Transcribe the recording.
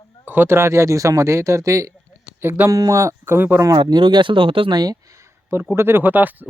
होत राहत या दिवसामध्ये, तर ते एकदम कमी प्रमाणात, निरोगी असेल तर होतच नाही, पण कुठेतरी होत.